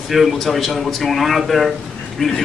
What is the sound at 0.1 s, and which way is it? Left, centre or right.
A man's voice, centre.